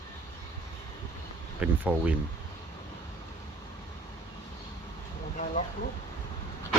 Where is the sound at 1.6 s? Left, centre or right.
Centre.